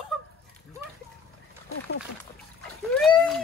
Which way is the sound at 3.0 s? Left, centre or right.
Centre.